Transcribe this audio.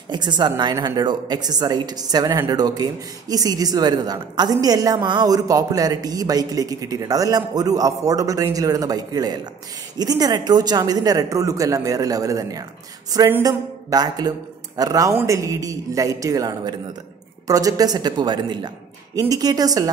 XSR 900 XSR 700 ഒക്കെയും ഈ സീരീസിൽ വരുന്നതാണ്. അതിന്റെ എല്ലാം ആ ഒരു പോപ്പുലാരിറ്റി ഈ ബൈക്കിലേക്ക് കിട്ടിയിട്ടുണ്ട്. അതെല്ലാം ഒരു അഫോർഡബിൾ റേഞ്ചിൽ വരുന്ന ബൈക്കുകളെയല്ല. ഇതിന്റെ റെട്രോ ചാം, ഇതിന്റെ റെട്രോ ലുക്ക് എല്ലാം വേറെ ലെവൽ തന്നെയാണ്. ഫ്രണ്ടും ബാക്കിലും റൗണ്ട് LED ലൈറ്റുകളാണ് വരുന്നത്. പ്രൊജക്ടർ സെറ്റപ്പ് വരുന്നില്ല. ഇൻഡിക്കേറ്റേഴ്സ് എല്ലാം